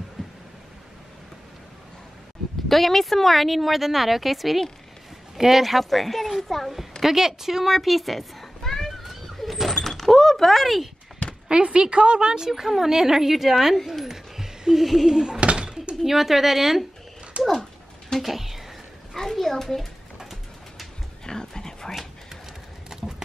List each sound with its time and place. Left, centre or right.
0.2 s a sound: centre
2.7 s a woman's voice: centre
7.0 s cat: centre
9.8 s shatter: centre
11.4 s a woman's voice: right
12.4 s a woman's voice: centre
15.4 s a sound: right
16.0 s a woman's voice: centre
17.4 s speech: right
18.2 s speech: centre
19.1 s a sound: centre
21.3 s a sound: centre
22.8 s run: centre